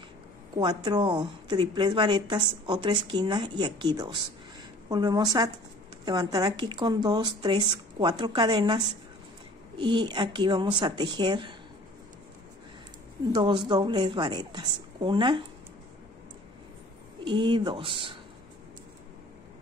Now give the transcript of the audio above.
4 triples varetas, otra esquina y aquí 2. Volvemos a levantar aquí con 2, 3, 4 cadenas y aquí vamos a tejer 2 dobles varetas, una y 2.